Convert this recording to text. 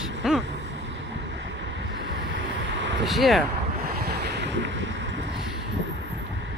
Dus ja.